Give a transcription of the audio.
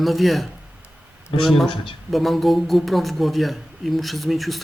No wie. Bo ja Mam się nie ruszać. mam, bo mam GoPro w głowie i muszę zmienić.